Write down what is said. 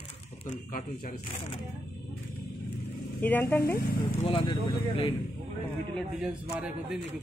మొత్తం కాటన్ శారీస్ మొత్తం. ఇది ఎంత అండి? 1200 madam, plain. వీటిలో డిజైన్స్ మారే కొద్దీ నీకు.